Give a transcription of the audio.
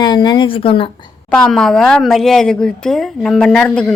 நினைச்சுக்கணும். அப்பா அம்மாவை மரியாதை கொடுத்து நம்ம நடந்துக்கணும்.